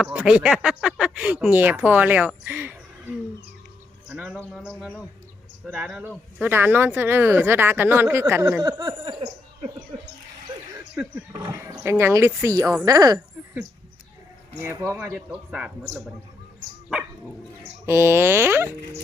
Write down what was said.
ไป แง่พอแล้ว อ่ะนอนลงนอนลงนอนลงโซดานอนลง โซดานอนซะเออโซดาก็นอนคือกันนั่นอันยังลิดสีออกเด้อ เนี่ยพอมาจะตกสาดหมดแล้วบัดนี้ เอ๋